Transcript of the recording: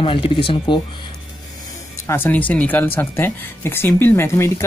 Multiplication को आसानी से निकाल सकते हैं। एक सिंपल मैथमेटिकल।